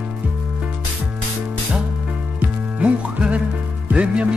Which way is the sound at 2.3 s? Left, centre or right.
Right.